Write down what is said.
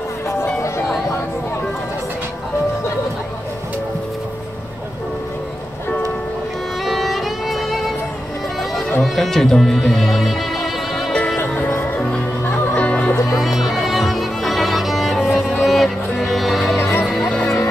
好，跟住到你哋。